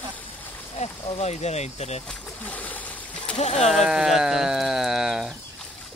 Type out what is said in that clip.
E, ova ide na internet. Ovo je gotovo.